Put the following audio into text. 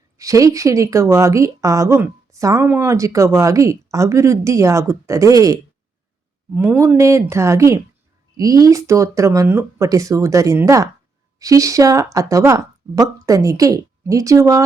ಶೈಕ್ಷಣಿಕವಾಗಿ ಹಾಗೂ ಸಾಮಾಜಿಕವಾಗಿ ಅಭಿವೃದ್ಧಿಯಾಗುತ್ತದೆ. ಮೂರನೇದಾಗಿ, ಈ ಸ್ತೋತ್ರವನ್ನು ಪಠಿಸುವುದರಿಂದ ಶಿಷ್ಯ ಅಥವಾ ಭಕ್ತನಿಗೆ ನಿಜವಾದ.